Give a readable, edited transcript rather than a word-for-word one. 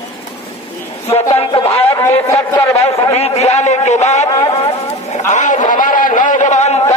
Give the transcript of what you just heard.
स्वतंत्र भारत में 70 वर्ष बीत जाने के बाद आज हमारा नौजवान।